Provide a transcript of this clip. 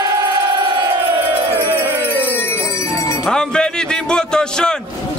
Am venit din Botoșani.